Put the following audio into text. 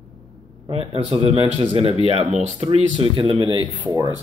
Right, and so the dimension is going to be at most 3, so we can eliminate 4 as